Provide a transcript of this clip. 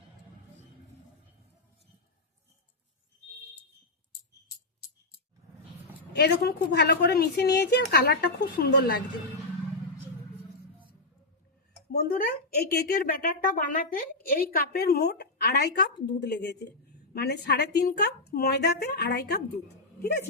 এরকম খুব ভালো করে মিশিয়ে নিয়েছি আর কালারটা খুব সুন্দর লাগছে। বন্ধুরা, এই কেকের ব্যাটারটা বানাতে এই কাপের মোট 2.5 কাপ দুধ লেগেছে, মানে 3.5 কাপ ময়দাতে 2.5 কাপ দুধ, ঠিক আছে।